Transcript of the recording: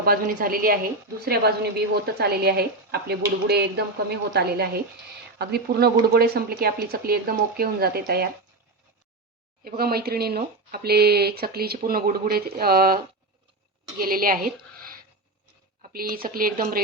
बाजूने झालेली आहे, दुसऱ्या बाजूने बी होतच आलेली आहे. आपले बुडबुडे एकदम कमी होत आलेले आहे. अगदी पूर्ण बुडबुडे संपले की आपली चकली एकदम ओके होऊन जाते तयार. हे बघा मैत्रिणींनो, आपले चकलीचे पूर्ण बुडबुडे गेलेले आहेत. आपली चकली एकदम रेडी.